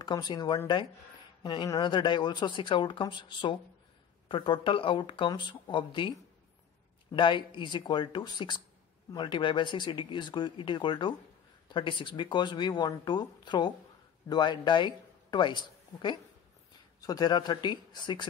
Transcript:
Outcomes in one die, and in another die also 6 outcomes. So the total outcomes of the die is equal to 6 multiplied by 6, it is equal to 36, because we want to throw die twice. Okay, so there are 36.